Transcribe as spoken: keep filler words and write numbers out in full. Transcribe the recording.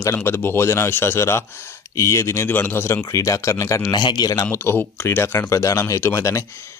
කරන්නේ. මොකද බොහෝ දෙනා විශ්වාස කරා ඊයේ දිනේදී වනිඳු හසරංග ක්‍රීඩා කරන එකක් නැහැ කියලා. නමුත් ඔහු ක්‍රීඩා කරන ප්‍රධානම හේතුව මම හිතන්නේ.